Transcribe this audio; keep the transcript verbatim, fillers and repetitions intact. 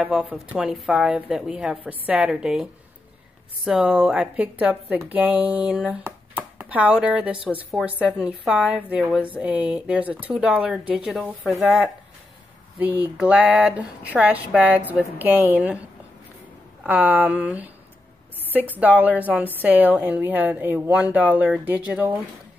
Off of twenty-five that we have for Saturday. So I picked up the Gain powder. This was four seventy-five. There was a there's a two dollar digital for that. The Glad trash bags with Gain, um, six dollars on sale, and we had a one dollar digital.